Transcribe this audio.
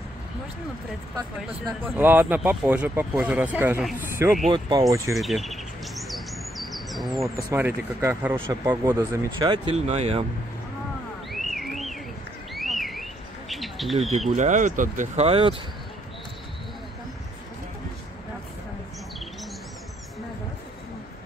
Можно мы про это попозже? Ладно, попозже, попозже расскажем. Все будет по очереди. Вот, посмотрите, какая хорошая погода, замечательная. Люди гуляют, отдыхают.